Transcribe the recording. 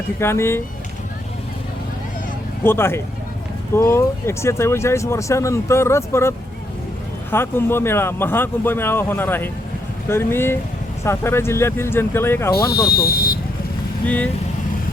ठिकाणी होत आहे. तो 144 वर्षानंतरच परत हा कुंभमेळा, महाकुंभमेळावा होणार आहे. तर मी सातारा जिल्ह्यातील जनतेला एक आव्हान करतो की.